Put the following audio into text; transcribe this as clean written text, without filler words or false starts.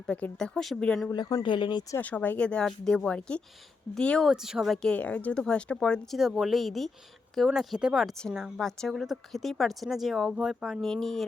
Packet. দেখো সে বিরিয়ানিগুলো এখন ঢেলে নিচ্ছি আর সবাইকে দেবো আর কি, দিয়েও হচ্ছে সবাইকে। যেহেতু ভয়েসটা পরে দিচ্ছি তো বলেই দিই, কেউ না খেতে পারছে না, বাচ্চাগুলো তো খেতেই পারছে না, যে অভয় পা নিয়ে নিয়ে।